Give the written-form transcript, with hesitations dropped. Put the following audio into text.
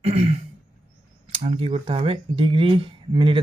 এখন কী করতে হবে? ডিগ্রি মিনিটে।